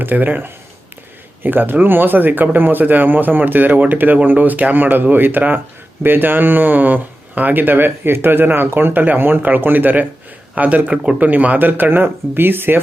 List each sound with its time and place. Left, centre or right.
0.0 s speech: right
1.5 s speech: right